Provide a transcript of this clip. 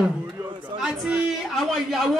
Àti àwọn ìyàwó.